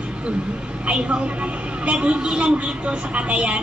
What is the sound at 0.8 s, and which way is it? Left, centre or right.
A woman's voice, right.